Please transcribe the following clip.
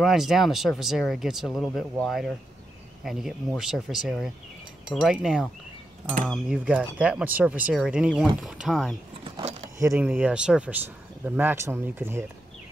Grinds down, the surface area gets a little bit wider and you get more surface area. But right now, you've got that much surface area at any one time hitting the surface, the maximum you can hit.